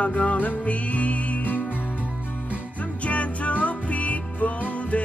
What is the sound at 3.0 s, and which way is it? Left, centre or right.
Music, left.